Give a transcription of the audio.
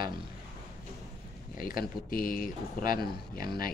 Ya, ikan putih ukuran yang naik.